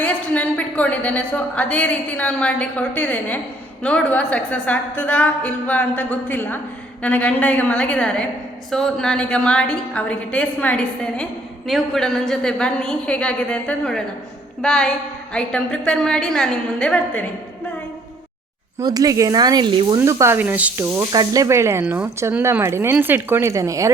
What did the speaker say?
Taste ನೆನ್ಪಿಟ್ಕೊಂಡಿದ್ದೇನೆ. So ಅದೇ ರೀತಿ ನಾನು ಮಾಡಲಿಕ್ಕೆ ಹೊರಟಿದ್ದೇನೆ. ನೋಡುವ ಸಕ್ಸಸ್ ಆಗ್ತದಾ ಇಲ್ವಾ ಅಂತ ಗೊತ್ತಿಲ್ಲ. ನನ್ನ ಗಂಡ ಈಗ ಮಲಗಿದ್ದಾರೆ. ಸೊ ನಾನೀಗ ಮಾಡಿ ಅವರಿಗೆ ಟೇಸ್ಟ್ ಮಾಡಿಸ್ತೇನೆ. ನೀವು ಕೂಡ ನನ್ನ ಜೊತೆ ಬನ್ನಿ, ಹೇಗಾಗಿದೆ ಅಂತ ನೋಡೋಣ. ಬಾಯ್. ಐಟಮ್ ಪ್ರಿಪೇರ್ ಮಾಡಿ ನಾನು ನಿಮ್ಮ ಮುಂದೆ ಬರ್ತೇನೆ. ಬಾಯ್. ಮೊದಲಿಗೆ ನಾನಿಲ್ಲಿ ಒಂದು ಪಾವಿನಷ್ಟು ಕಡಲೆಬೇಳೆಯನ್ನು ಚಂದ ಮಾಡಿ ನೆನೆಸಿಟ್ಕೊಂಡಿದ್ದೇನೆ.